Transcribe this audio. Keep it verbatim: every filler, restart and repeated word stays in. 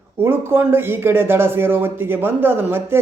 ಉಳ್ಕೊಂಡು ಈ ಕಡೆ ದಡ ಸೇರೋ ಹೊತ್ತಿಗೆ ಬಂದು ಅದನ್ನು ಮತ್ತೆ.